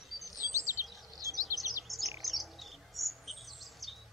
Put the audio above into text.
(no speech)